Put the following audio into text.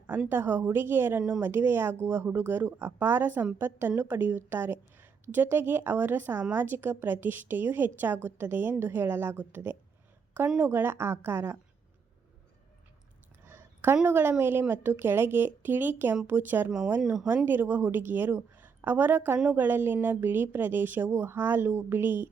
ಅಂತಹ ಹುಡುಗಿಯರನ್ನು ಮದುವೆಯಾಗುವ ಹುಡುಗರು ಅಪಾರ ಸಂಪತ್ತನ್ನು ಪಡೆಯುತ್ತಾರೆ. ಜೊತೆಗೆ ಅವರ ಸಾಮಾಜಿಕ ಪ್ರತಿಷ್ಠೆಯೂ ಹೆಚ್ಚಾಗುತ್ತದೆ ಎಂದು ಹೇಳಲಾಗುತ್ತದೆ. ಕಣ್ಣುಗಳ ಆಕಾರ. ಕಣ್ಣುಗಳ ಮೇಲೆ ಮತ್ತು ಕೆಳಗೆ ತಿಳಿ ಕೆಂಪು ಚರ್ಮವನ್ನು ಹೊಂದಿರುವ ಹುಡುಗಿಯರು ಅವರ ಕಣ್ಣುಗಳಲ್ಲಿನ ಬಿಳಿ ಪ್ರದೇಶವು ಹಾಲು ಬಿಳಿ.